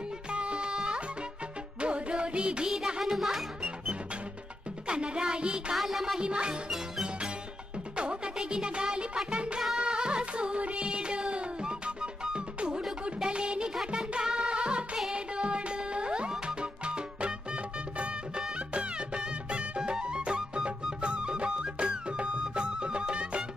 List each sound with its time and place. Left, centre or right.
0.3 s music: right
3.0 s music: centre
4.8 s music: right
5.8 s music: centre
6.1 s music: right
7.9 s music: right
9.3 s music of bollywood: right
9.8 s music: right